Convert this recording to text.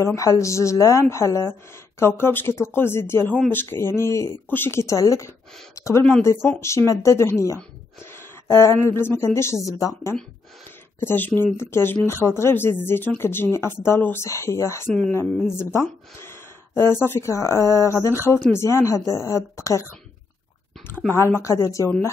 بحال الجلجلان بحال كاوكاو باش كيطلقوا الزيت ديالهم، باش يعني كلشي كيتعلق قبل ما نضيفوا شي مادة دهنية. أنا البنات ما كنديرش الزبدة، يعني كيعجبني نخلط غير بزيت الزيتون، كتجيني أفضل وصحية أحسن من الزبدة. صافي غادي نخلط مزيان هاد الدقيق مع المقادير ديالنا.